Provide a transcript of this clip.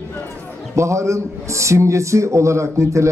Baharın simgesi olarak nitelendirildi.